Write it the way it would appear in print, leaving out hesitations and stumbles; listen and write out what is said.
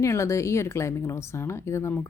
പിന്നെയുള്ളത് ഈ ഒരു ക്ലൈമ്പിംഗ് റോസാണ്. ഇത് നമുക്ക്